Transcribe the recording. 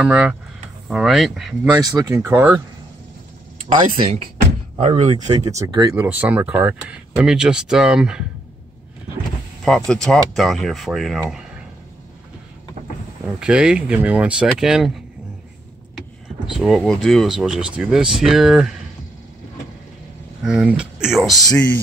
Camera. All right, nice looking car. I really think it's a great little summer car. Let me just pop the top down here for you now. Okay, give me 1 second. So what we'll do is we'll just do this here, and you'll see.